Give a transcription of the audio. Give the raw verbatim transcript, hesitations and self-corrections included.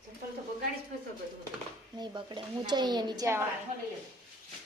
ચપ્પલ તો બગાડીશ પછી બધું. નહીં બગડે, હું છે અહીંયા નીચે આવવાની. હાથમાં લઈ લે.